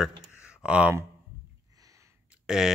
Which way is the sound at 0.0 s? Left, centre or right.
Centre.